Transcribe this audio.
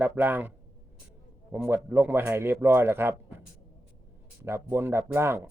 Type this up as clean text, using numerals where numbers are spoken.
ดับล่าง ผมกดลงไปให้เรียบร้อยแล้วครับ ดับบนดับล่าง